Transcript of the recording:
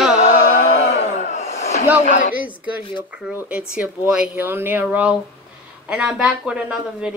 Yo, what is good, Heel Crew? It's your boy, Heel Nero, and I'm back with another video.